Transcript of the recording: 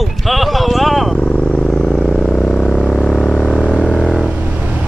Oh, wow.